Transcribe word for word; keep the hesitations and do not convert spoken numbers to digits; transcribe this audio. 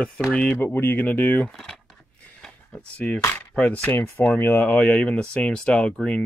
Three, but what are you gonna do? Let's see if probably the same formula. Oh yeah, even the same style green.